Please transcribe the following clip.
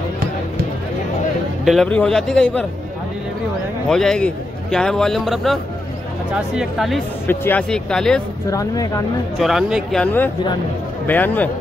Delivery हो जाती है कहीं पर? हाँ, डिलीवरी हो जाएगी। हो जाएगी। क्या है मोबाइल नंबर अपना? 8541 8541 9491 9491 92 92।